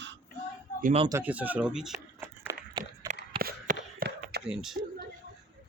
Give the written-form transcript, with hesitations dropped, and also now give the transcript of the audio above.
I mam takie coś robić? Cringe.